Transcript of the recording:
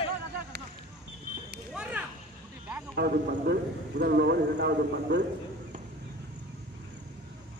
இரண்டாவது பந்து, முதல் ஓவர் இரண்டாவது பந்து.